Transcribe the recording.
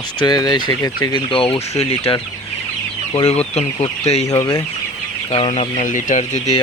নষ্ট হয়ে যায়, সেক্ষেত্রে কিন্তু অবশ্যই লিটার পরিবর্তন করতেই হবে। কারণ আপনার লিটার যদি